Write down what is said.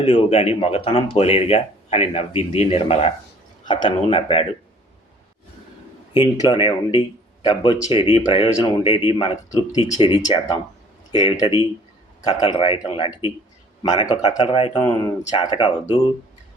లేవు కానీ మొగతనం పోలేదుగా అని నవ్వింది నిర్మల. అతను నవ్వాడు. ఇంట్లోనే ఉండి డబ్బొచ్చేది, ప్రయోజనం ఉండేది, మనకు తృప్తి ఇచ్చేది చేద్దాం. ఏమిటది? కథలు రాయటం లాంటిది. మనకు కథలు రాయటం చేత కావద్దు.